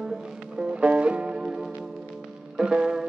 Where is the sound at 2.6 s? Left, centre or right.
Centre.